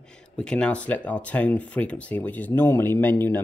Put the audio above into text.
We can now select our tone frequency, which is normally menu number.